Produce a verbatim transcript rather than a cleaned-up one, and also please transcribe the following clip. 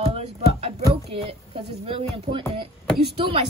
But I broke it because it's really important. You stole my.